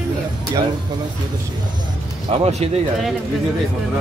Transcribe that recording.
Ya North Palace ya da şey. Ama şey değil yani. Video değil, fotoğraf.